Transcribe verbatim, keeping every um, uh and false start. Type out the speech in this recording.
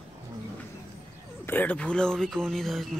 पेट फूला वो भी कौन ही था इसमें।